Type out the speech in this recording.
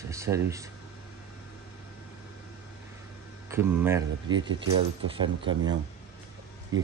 É sério isto? Que merda, podia ter tirado o café no caminhão.